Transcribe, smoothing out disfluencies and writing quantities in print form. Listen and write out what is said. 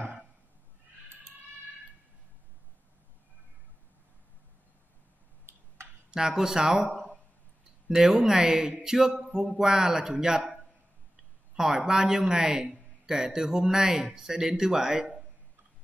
Là câu 6. Nếu ngày trước hôm qua là chủ nhật, hỏi bao nhiêu ngày kể từ hôm nay sẽ đến thứ bảy?